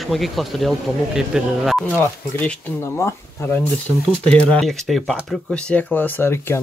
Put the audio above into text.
Iš mokyklos, todėl planų kaip ir yra. Nu, grįžti namo, randi siuntų, tai yra tiek spėju paprikų sėklas ar.